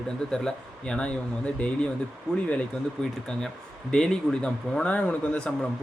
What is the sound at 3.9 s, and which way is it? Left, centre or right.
Speech, centre.